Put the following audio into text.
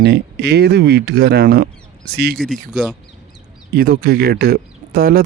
ഏത് വീട്ടുകാരാണ് സ്വീകരിക്കുക? ഇതൊക്കെ കേട്ട് തല.